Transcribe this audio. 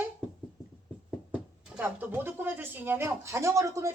그 다음 또 뭐도 꾸며줄 수 있냐면 관형어를 꾸며줄.